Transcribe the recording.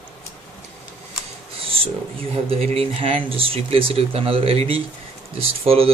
So you have the LED in hand, just replace it with another LED. Just follow the